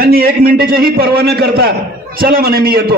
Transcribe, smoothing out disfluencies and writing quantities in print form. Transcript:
त्यांनी एक मिनिटाचीही पर्वा न करता चला म्हणे मी येतो.